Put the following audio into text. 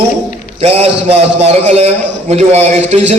त्या स्मारकाला म्हणजे एक्सटेन्शन.